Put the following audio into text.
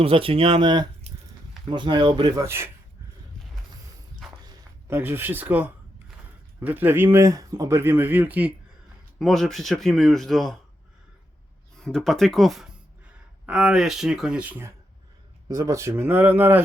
Zacieniane, można je obrywać. Także wszystko wyplewimy, oberwiemy wilki. Może przyczepimy już do patyków, ale jeszcze niekoniecznie. Zobaczymy. Na razie.